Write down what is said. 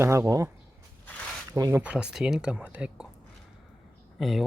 하고, 그럼 이건 플라스틱이니까 뭐 됐고. 예,